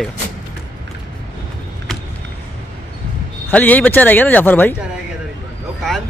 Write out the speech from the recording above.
खाली यही बच्चा रह गया ना जाफर भाई?